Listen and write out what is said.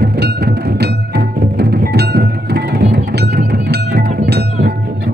(no speech)